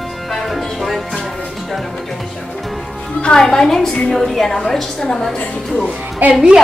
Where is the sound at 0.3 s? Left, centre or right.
Centre.